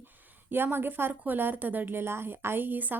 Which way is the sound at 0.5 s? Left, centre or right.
Right.